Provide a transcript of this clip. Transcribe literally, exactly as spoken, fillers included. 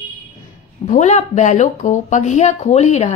भोला बैलों को पगिया खोल ही रहा।